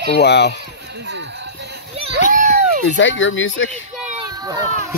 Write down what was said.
Wow. Is that your music?